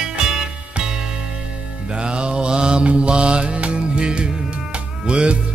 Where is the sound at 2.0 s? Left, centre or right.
Right.